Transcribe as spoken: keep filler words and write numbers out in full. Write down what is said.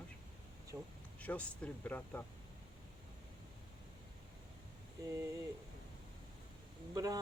Co? Siostry, brata. Yy, brat.